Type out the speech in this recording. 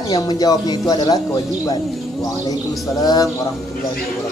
Yang menjawabnya itu adalah kewajiban. Waalaikumsalam warahmatullahi wabarakatuh.